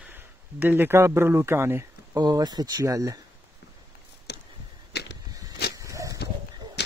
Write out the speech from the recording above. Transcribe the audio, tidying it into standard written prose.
Delle Calabro-Lucane o FCL.